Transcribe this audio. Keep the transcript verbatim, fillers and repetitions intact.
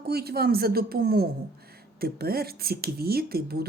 Дякують вам за допомогу. Тепер ці квіти будуть.